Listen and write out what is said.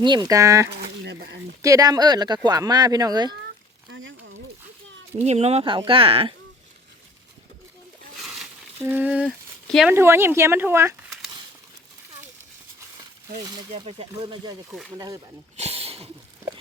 ยิ้มกา เจดำเอิดแล้วก็ขวามมาพี่น้องเอ้ย เอายังออกลูก ยิ้มลงมาเผากา เออเคลียร์มันทัวยิ้มเคลียร์มันทัว เฮ้ยมันจะไปเฮ้ยมันจะขุมันได้เฮ้ยแบบนี้